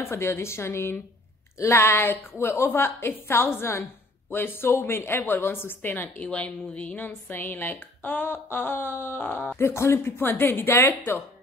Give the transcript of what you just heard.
For the auditioning, like we're over 1,000. We're so many. Everybody wants to stay in an AY movie. You know what I'm saying? Like, oh. They're calling people, and then the director.